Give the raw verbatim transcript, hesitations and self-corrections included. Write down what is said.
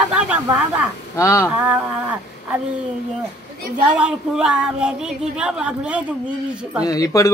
బాగా బాగా ఆ, అవి జలాలు కూర అవన్నీ తిన్నా నాకు లేదు బీపీ షుగర్. ఇప్పుడు.